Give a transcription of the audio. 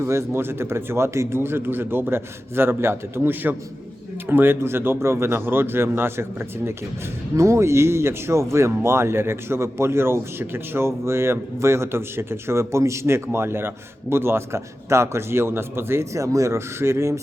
Ви зможете працювати і дуже-дуже добре заробляти, тому що ми дуже добре винагороджуємо наших працівників. Ну і якщо ви маляр, якщо ви поліровщик, якщо ви виготовщик, якщо ви помічник маляра, будь ласка, також є у нас позиція. Ми розширюємося.